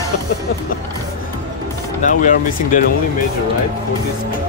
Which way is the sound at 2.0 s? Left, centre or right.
Left.